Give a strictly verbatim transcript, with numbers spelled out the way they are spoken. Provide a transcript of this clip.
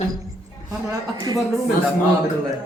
പറഞ്ഞ അക്ബറിന്റെ റൂമല്ല.